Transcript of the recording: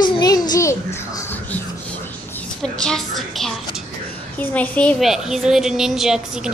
Ninji. He's a fantastic cat. He's my favorite. He's a little ninja because you can